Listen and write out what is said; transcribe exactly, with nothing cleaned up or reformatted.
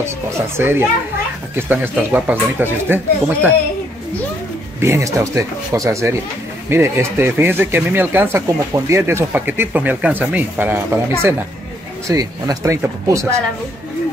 Cosa seria. Aquí están estas guapas bonitas. ¿Y usted? ¿Cómo está? Bien está usted, cosa seria. Mire, este, fíjese que a mí me alcanza como con diez de esos paquetitos, me alcanza a mí para, para mi cena. Sí, unas treinta pupusas. Para mí.